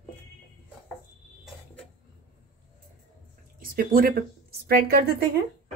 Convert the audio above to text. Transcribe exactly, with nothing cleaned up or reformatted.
इस पे पूरे पे स्प्रेड कर देते हैं।